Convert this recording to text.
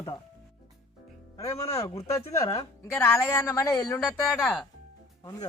అరే మన గుర్తొచ్చిందారా? ఇంకా రాలేదన్న, మన ఎల్లుండి వస్తాడట. అవును.